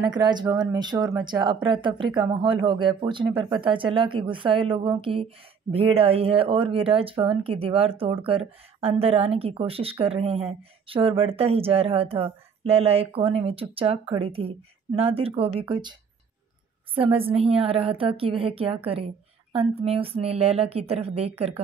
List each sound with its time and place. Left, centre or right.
0.0 s speech: centre